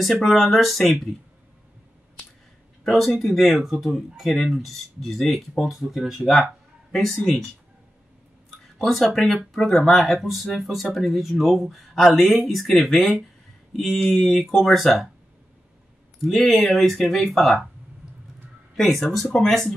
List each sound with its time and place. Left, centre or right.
0.0 s speech: centre
2.8 s speech: centre
8.8 s speech: centre
16.2 s speech: centre
18.8 s speech: centre
19.3 s speech: centre